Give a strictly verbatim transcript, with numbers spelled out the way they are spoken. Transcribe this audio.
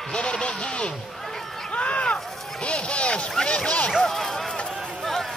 زبردست جی۔